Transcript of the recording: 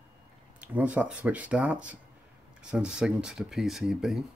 Once that switch starts, it sends a signal to the PCB.